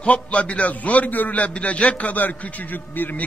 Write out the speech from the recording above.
Mikroskopla bile zor görülebilecek kadar küçücük bir.